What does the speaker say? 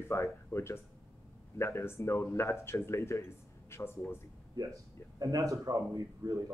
Will just let us know that translator is trustworthy. Yes. Yeah. And that's a problem we'd really